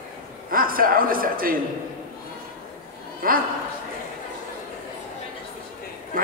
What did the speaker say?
ها ساعة ولا ساعتين؟ ها؟